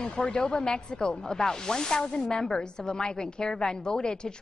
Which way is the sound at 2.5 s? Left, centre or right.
Left.